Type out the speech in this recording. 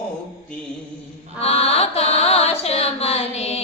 ముక్తి. ఆకాశమనే.